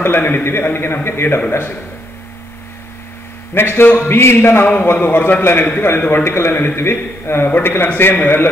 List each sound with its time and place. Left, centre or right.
0.0 s a man's voice: left
3.5 s a man's voice: left